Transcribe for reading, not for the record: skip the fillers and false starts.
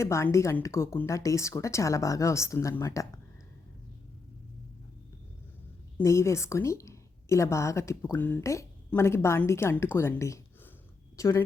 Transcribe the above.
బాండీకి అంటుకోకుండా టేస్ట్ కూడా చాలా బాగా వస్తుందన్నమాట. నెయ్యి వేసుకొని ఇలా బాగా తిప్పుకుంటే మనకి బాండీకి అంటుకోదండి. చూడండి.